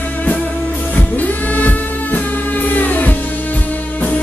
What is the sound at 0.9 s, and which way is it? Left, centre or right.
Music, left.